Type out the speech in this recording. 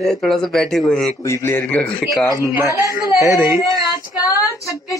थोड़ा सा बैठे हुए हैं, कोई प्लेयर का कोई काम है नहीं। आज का छक्के।